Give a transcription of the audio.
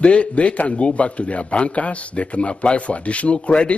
They can go back to their bankers, they can apply for additional credit.